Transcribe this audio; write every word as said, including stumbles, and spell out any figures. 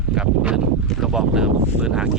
กับปืนกระบอกเดิมปืนอาร์